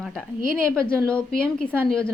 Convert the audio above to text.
ఈ నేపథ్యంలో పీఎం కిసాన్ యోజన.